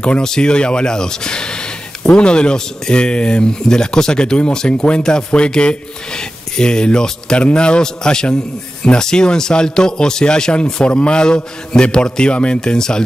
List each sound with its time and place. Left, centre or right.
0.2 s speech: centre